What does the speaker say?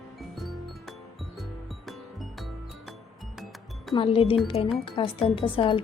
మళ్ళీ దీనిపైన కాస్తంత సాల్ట్.